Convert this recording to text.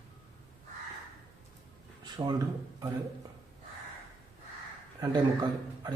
Shoulder ഒരു 2.75.